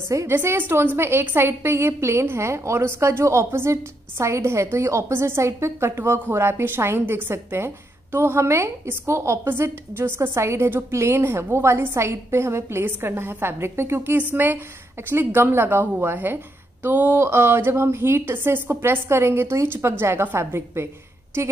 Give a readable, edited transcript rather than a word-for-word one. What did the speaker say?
से। जैसे ये स्टोन्स में एक साइड पे ये प्लेन है और उसका जो ऑपोजिट साइड है तो ये ऑपोजिट साइड पे कटवर्क हो रहा है, आप ये शाइन देख सकते हैं। तो हमें इसको ऑपोजिट जो उसका साइड है जो प्लेन है वो वाली साइड पे हमें प्लेस करना है फैब्रिक पे, क्योंकि इसमें एक्चुअली गम लगा हुआ है। तो जब हम हीट से इसको प्रेस करेंगे तो ये चिपक जाएगा फैब्रिक पे, ठीक है।